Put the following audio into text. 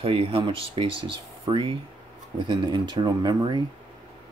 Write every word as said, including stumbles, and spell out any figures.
Tell you how much space is free within the internal memory.